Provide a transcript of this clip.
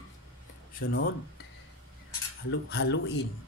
Sunod, halu-haluin.